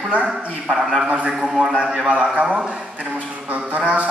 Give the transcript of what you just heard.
Y para hablarnos de cómo la han llevado a cabo, tenemos a sus productoras,